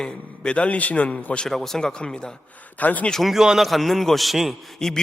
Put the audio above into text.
매달리시는 것이라고 생각합니다. 단순히 종교 하나 갖는 것이 이